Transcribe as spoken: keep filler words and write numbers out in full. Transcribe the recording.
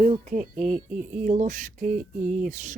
Вилки, і, і, і ложки, і.